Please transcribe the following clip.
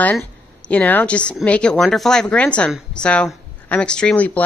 You know, just make it wonderful. I have a grandson, so I'm extremely blessed.